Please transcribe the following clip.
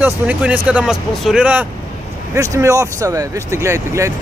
Никой не иска да ме спонсорира. Вижте ми офиса, бе. Вижте, гледайте, гледайте.